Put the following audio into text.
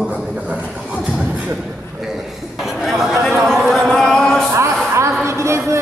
が出たかなと思ってます。あ、素敵です。